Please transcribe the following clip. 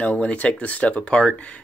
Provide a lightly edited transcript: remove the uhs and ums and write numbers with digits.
When they take this stuff apart,